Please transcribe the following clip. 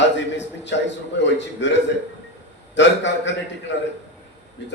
आज MSP 40 रुपये व्हायची गरज आहे, तर कारखाने टिकणार आहेत.